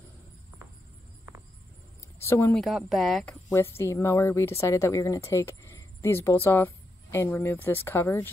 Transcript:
So when we got back with the mower, we decided that we were going to take these bolts off and remove this cover.